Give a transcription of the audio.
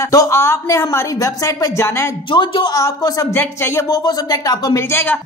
तो आपने हमारी वेबसाइट पे जाना है, जो जो आपको सब्जेक्ट चाहिए वो सब्जेक्ट आपको मिल जाएगा।